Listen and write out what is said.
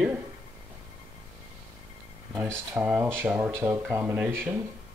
Here. Nice tile shower tub combination.